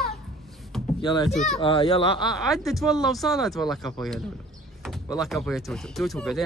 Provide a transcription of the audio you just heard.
يلا يا توتو. يلا عدت والله وصلت والله. كفو يا لولو، والله كفو يا توتو. توتو بعدين.